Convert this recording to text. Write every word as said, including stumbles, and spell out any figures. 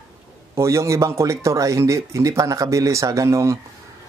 O yung ibang kolektor ay hindi hindi pa nakabili sa ganong.